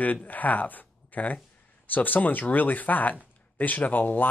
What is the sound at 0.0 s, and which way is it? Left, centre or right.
Speech, left.